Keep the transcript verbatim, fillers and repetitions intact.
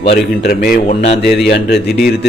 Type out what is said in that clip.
வருகின்ற மே ஒன்னாம் தேதி அன்று திடீர்.